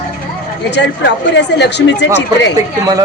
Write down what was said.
याच्यावर प्रॉपर असं लक्ष्मीचं चित्र आहे. प्रत्येक तुम्हाला.